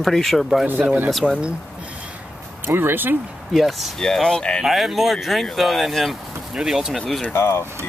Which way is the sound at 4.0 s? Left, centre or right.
Centre.